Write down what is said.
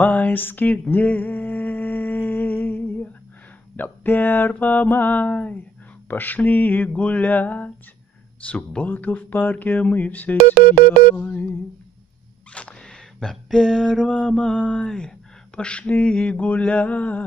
Майских дней. На Первомай пошли гулять, в субботу в парке мы всей семьей. На Первомай пошли гулять.